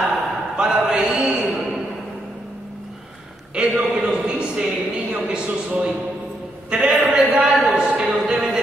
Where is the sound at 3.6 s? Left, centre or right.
Centre.